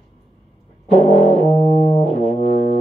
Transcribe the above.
(no speech)